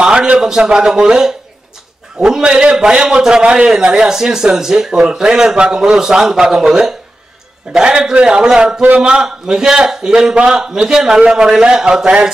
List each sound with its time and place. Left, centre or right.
0.0 s a man's voice: centre